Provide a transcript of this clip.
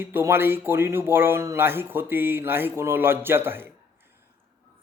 তোমারই করিনু বরণ, নাহি ক্ষতি নাহি কোনো লজ্জা তাহে।